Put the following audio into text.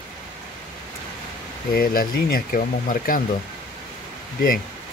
Las líneas que vamos marcando. Bien.